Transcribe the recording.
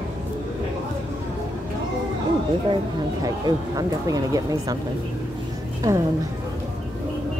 Ooh, blueberry pound cake. Ooh, I'm definitely going to get me something.